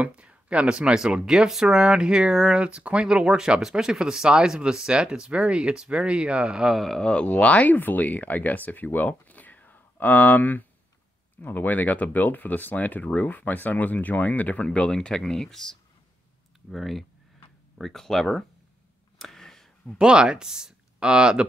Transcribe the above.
Got some nice little gifts around here. It's a quaint little workshop, especially for the size of the set. It's very lively, I guess, if you will. Well, the way they got the build for the slanted roof. My son was enjoying the different building techniques. Very, very clever. But the